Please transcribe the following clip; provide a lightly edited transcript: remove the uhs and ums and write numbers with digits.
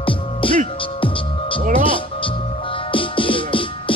Voilà.